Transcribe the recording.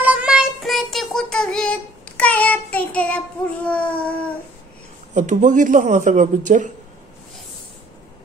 मला माहित नाही ते कुठं काय असतंय त्याला पूर्ण. तू बघितलास ना सगळा पिक्चर?